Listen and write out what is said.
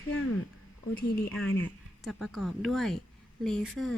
เครื่อง OTDR เนี่ยจะประกอบด้วยเลเซอร์